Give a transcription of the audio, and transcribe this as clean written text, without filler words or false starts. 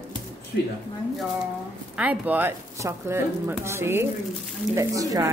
Sweet ah. I bought chocolate milkshake. Let's try.